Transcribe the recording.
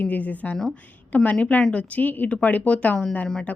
చేసేసాను. ఇంకా money plant వచ్చి ఇటు పడిపోతూ ఉందనమాట.